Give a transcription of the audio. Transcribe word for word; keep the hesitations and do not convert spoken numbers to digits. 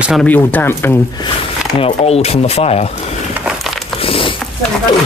It's gonna be all damp and, you know, old from the fire.